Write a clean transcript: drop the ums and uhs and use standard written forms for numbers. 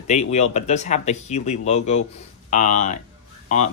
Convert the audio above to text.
Date wheel, but it does have the Healey logo on.